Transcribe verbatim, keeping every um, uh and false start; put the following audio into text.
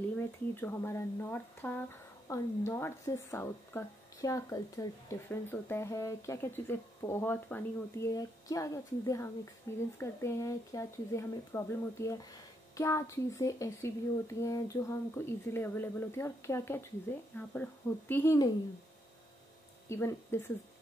में थी, जो हमारा नॉर्थ था और नॉर्थ से साउथ का क्या कल्चर डिफरेंस होता है, क्या क्या चीज़ें बहुत फ़नी होती है, क्या क्या चीज़ें हम एक्सपीरियंस करते हैं, क्या चीज़ें हमें प्रॉब्लम होती है, क्या चीज़ें ऐसी भी होती हैं जो हमको इजीली अवेलेबल होती है और क्या क्या चीज़ें यहाँ पर होती ही नहीं हैं। Even this is.